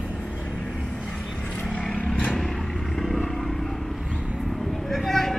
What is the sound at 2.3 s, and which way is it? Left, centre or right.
Vehicle, centre.